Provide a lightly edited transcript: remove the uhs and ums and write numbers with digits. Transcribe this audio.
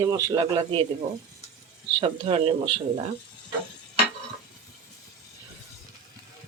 মশলাগুলো দিয়ে দেব, সব ধরনের মশলা।